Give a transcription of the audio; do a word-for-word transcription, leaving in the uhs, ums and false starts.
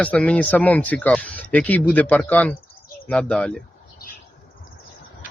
Чесно, мені самому цікаво, який буде паркан надалі.